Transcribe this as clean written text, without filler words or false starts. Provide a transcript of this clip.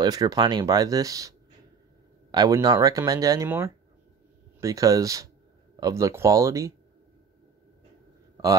If you're planning to buy this, I would not recommend it anymore because of the quality.